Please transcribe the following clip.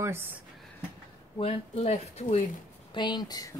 Course, went left with paint.